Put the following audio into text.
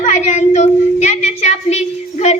भाजी आणतो, त्यापेक्षा आपली घर.